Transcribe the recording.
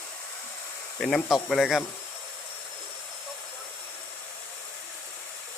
เป็นน้ำตกไปเลยครับ